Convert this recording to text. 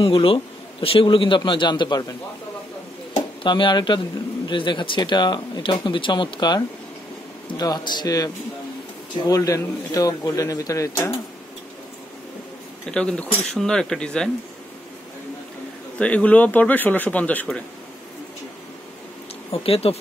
গুলো, তো সেগুলো কিন্তু আপনারা জানতে পারবেন। তো আমি আরেকটা ড্রেস দেখাচ্ছি, এটাও খুবই চমৎকার। এটা হচ্ছে গোল্ডেন, এটাও গোল্ডেনের ভিতরে, এটাও কিন্তু খুবই সুন্দর একটা ডিজাইন। তো এগুলো পড়বে 1650 করে। ওকে, তো।